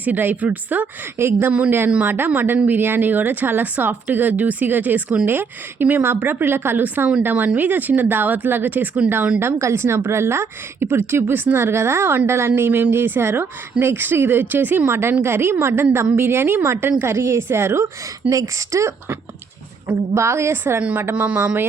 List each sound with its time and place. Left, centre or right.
0.0 s speech: right
1.2 s a woman's voice: right
5.2 s a woman's voice: right
9.4 s a woman's voice: right
14.8 s a woman's voice: right
18.3 s speech: right
20.1 s a woman's voice: right
20.8 s speech: right